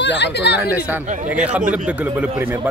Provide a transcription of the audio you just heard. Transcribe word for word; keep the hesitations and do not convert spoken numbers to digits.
Jaaxal. Wallaay ndeysaan. Te ngay xam ne lépp dëgg la ba le premier.